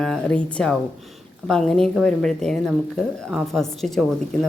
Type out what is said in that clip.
റീച്ചാവും. അപ്പോൾ അങ്ങനെയൊക്കെ വരുമ്പോഴത്തേനും നമുക്ക് ആ ഫസ്റ്റ് ചോദിക്കുന്ന.